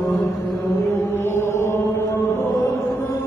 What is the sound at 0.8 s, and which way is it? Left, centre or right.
Chant, left.